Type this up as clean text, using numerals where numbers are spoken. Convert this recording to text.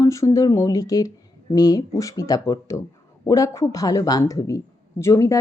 সুন্দর মৌলিকের মেয়ে পুষ্পিতা পড়ত। ওরা খুব ভালো বান্ধবী। জমিদার।